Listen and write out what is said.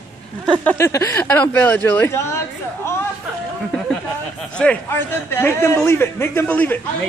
I don't feel it, Julie. Dogs are awesome. Dogs Say, are the best. Make them believe it. Make them believe it.